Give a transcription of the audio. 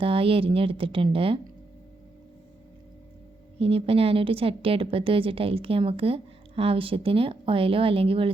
അരിഞ്ഞെടുത്തിട്ടുണ്ട്. ഇനിയിപ്പോൾ ഞാനൊരു ചട്ടി അടുപ്പത്ത് വെച്ചിട്ട് അതിലേക്ക് നമുക്ക് ആവശ്യത്തിന് ഓയിലോ അല്ലെങ്കിൽ